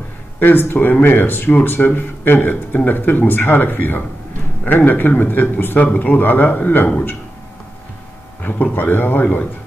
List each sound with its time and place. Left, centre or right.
0.4 s speech: left
8.4 s a sound: left
8.7 s speech: left